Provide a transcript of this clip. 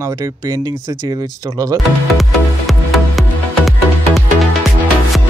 അവർ paintings ചെയ്ത് വെച്ചിട്ടുള്ളത്.